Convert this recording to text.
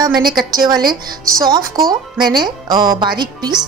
मैंने कच्चे वाले सौंफ को मैंने बारीक पीस।